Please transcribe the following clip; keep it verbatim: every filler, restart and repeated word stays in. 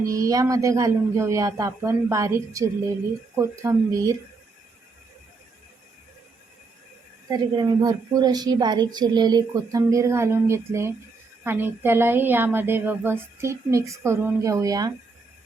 आणि यामध्ये घालून घेऊयात आपण बारीक चिरलेली कोथिंबीर. तर इकडे मी भरपूर अशी बारीक चिरलेली कोथिंबीर घालून घेतले आणि त्यालाही यामध्ये व्यवस्थित मिक्स करून घेऊया.